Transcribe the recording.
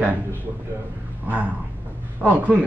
Okay. Just looked at. Wow. Oh, including.